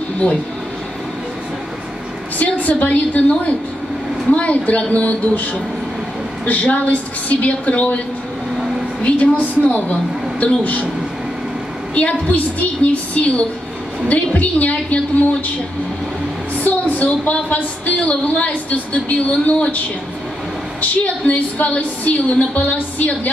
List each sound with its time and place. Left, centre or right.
2.3 s a woman's voice: left
9.2 s a woman's voice: left
11.9 s a woman's voice: left
16.5 s a woman's voice: left
20.8 s a woman's voice: left